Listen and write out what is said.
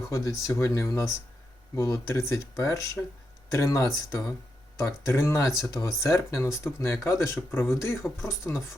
Виходить, сьогодні у нас було 31, 13, так, 13 серпня наступний Екадаші, проведи його просто на.